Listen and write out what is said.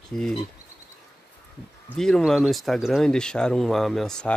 Que viram lá no Instagram e deixaram uma mensagem.